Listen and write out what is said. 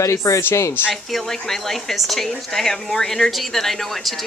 Ready for a change? I feel like my life has changed. I have more energy than I know what to do.